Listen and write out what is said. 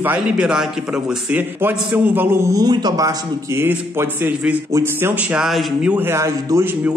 Vai liberar aqui para você. Pode ser um valor muito abaixo do que esse, pode ser às vezes R$ 800, R$ 1.000, R$ 2.000.